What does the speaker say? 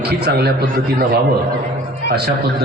आणखी चांगल्या पद्धतीनं व्हावं अशा पद्धती.